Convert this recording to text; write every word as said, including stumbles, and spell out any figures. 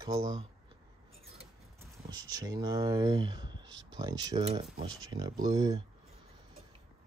Collar, Moschino, just plain shirt, Moschino blue.